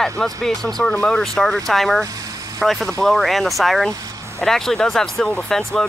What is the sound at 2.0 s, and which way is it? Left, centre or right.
Vehicle, right.